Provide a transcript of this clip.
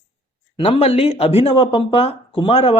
ನಮ್ಮಲ್ಲಿ ಅಭಿನವ ಪಂಪ, ಕುಮಾರ.